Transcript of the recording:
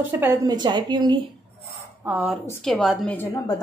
सबसे पहले तो मैं चाय पीऊँगी और उसके बाद में जो ना बादाम।